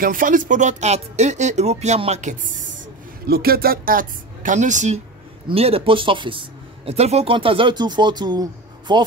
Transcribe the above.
Can find this product at AA European Markets, located at Kaneshie, near the post office. And telephone contact 0242 4.